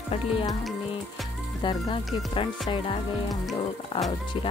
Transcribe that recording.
पढ़ लिया हमने। दरगाह के फ्रंट साइड आ गए हम लोग और।